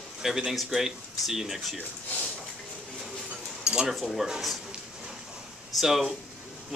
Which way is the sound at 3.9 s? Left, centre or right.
Centre.